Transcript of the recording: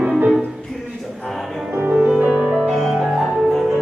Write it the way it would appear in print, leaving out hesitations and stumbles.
그저 가려고.